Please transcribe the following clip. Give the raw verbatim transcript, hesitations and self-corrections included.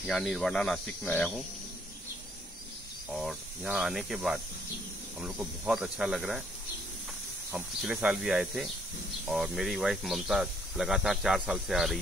यहाँ निर्वाणा नासिक में आया हूँ और यहाँ आने के बाद हम लोग को बहुत अच्छा लग रहा है। हम पिछले साल भी आए थे और मेरी वाइफ ममता लगातार चार साल से आ रही।